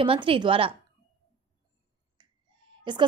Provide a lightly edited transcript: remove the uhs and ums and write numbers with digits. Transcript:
मुख्यमंत्री द्वारा। इसका।